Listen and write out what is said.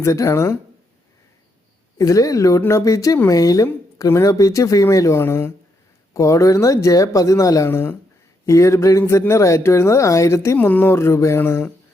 സെറ്റാണ്. ഇതിൽ lutino peach മെയിലും ക്രിമിനോ പീച്ച് ഫീമെയിലുമാണ്. കോഡ് വരുന്നത് J14 ആണ്. ഈ ഒരു ബ്രീഡിംഗ് സെറ്റിന് റേറ്റ് വരുന്നത് 1300 രൂപയാണ്.